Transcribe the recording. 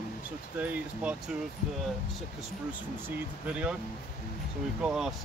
So today is part two of the Sitka spruce from seed video. So we've got our